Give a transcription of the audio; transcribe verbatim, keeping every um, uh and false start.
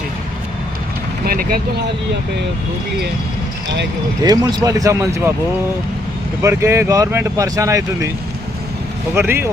मैं निकल तो ना यहाँ पे रोक ली है आए के बोल। ఏ మున్సిపాలిటీకి సంబంధించి బాబు? ఇప్పటికే గవర్నమెంట్ పరిశాన్ అవుతుంది ఒకటి.